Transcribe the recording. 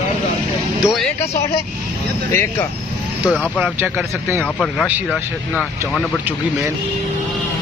दो एक का 60 है, एक का। तो यहाँ पर आप चेक कर सकते हैं, यहाँ पर रश ही रश है इतना। 4 नंबर चुंगी मेन।